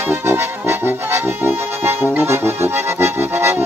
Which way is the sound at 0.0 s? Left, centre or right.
Right.